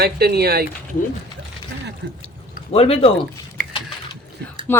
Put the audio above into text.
একটা নিয়ে আয়। বলবি তো।